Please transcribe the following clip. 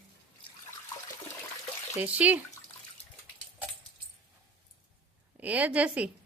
જેસી, એ જેસી.